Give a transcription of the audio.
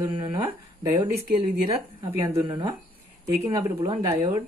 හඳුන්වනවා, diode scale විදිහටත් අපි හඳුන්වනවා. ඒකෙන් අපිට පුළුවන් ඩයෝඩ්.